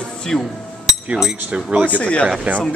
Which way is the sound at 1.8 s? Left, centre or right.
Left.